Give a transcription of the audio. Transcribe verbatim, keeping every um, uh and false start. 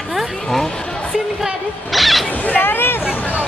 Hah? Sinkredit. Series.